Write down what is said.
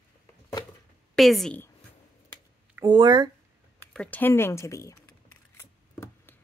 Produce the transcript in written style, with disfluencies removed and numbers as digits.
Busy. Or pretending to be.